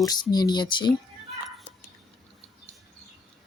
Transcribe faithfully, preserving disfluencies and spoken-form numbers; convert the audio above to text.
Oats নিয়ে নিয়েছি।